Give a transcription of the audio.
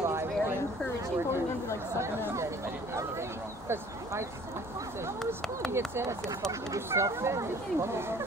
Very encouraging. Like sucking in. Because I said, he gets in, I said, buckle yourself in.